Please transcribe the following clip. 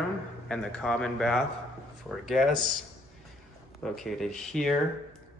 And the common bath for guests located here.